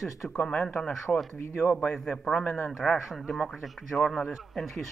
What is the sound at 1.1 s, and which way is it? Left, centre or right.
Speech, centre.